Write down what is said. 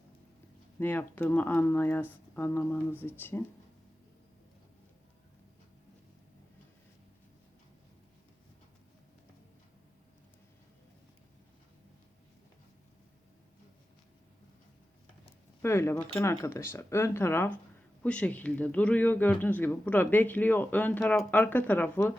Ne yaptığımı anlamanız için. Böyle bakın arkadaşlar. Ön taraf bu şekilde duruyor. Gördüğünüz gibi bura bekliyor. Ön taraf, arka tarafı.